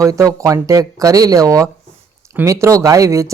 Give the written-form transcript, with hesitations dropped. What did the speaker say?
હોય તો કોન્ટેક કરી લેવો. મિત્રો, ગાય વેચાણ.